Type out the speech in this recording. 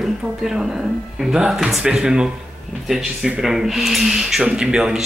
Пол первого, наверное. Да, 35 минут. У тебя часы прям четкие биологические.